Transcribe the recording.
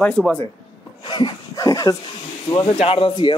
भाई सुबह से 4:10 ही है।